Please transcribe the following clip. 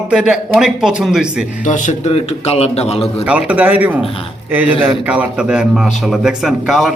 তো এটা অনেক পছন্দ হয়েছে। দর্শকদের একটু কালারটা ভালো করে কালারটা দেখাই দিব। হ্যাঁ। এই যে দেখেন কালারটা দেখেন, মাশাআল্লাহ, দেখছেন কালার।